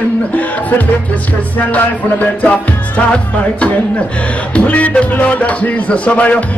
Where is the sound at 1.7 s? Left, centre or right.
Left.